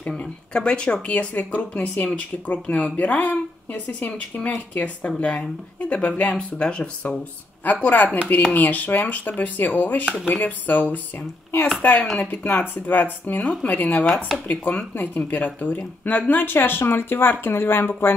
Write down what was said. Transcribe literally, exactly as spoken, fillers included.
Кабачок, если крупные семечки, крупные убираем, если семечки мягкие, оставляем и добавляем сюда же в соус. Аккуратно перемешиваем, чтобы все овощи были в соусе. И оставим на пятнадцать-двадцать минут мариноваться при комнатной температуре. На дно чаши мультиварки наливаем буквально